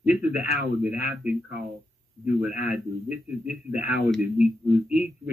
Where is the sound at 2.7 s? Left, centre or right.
Centre.